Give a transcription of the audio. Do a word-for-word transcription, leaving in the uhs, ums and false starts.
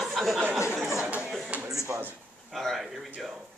Better be positive. All right, here we go.